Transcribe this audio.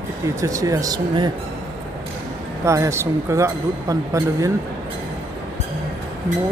Ti chu chi asung hi. Tua hi asung kaga lut pan pan uvin. Mu.